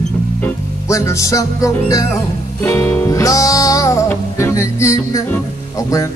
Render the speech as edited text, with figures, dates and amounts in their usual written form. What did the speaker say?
When the sun goes down, love in the evening, when.